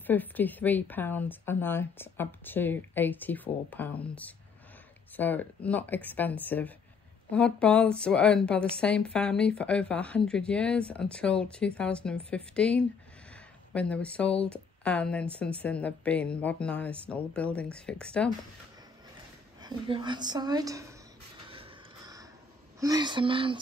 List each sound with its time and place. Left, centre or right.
0.0 s a woman's voice: centre
19.6 s a woman's voice: centre
21.5 s a sound: centre
22.8 s a woman's voice: centre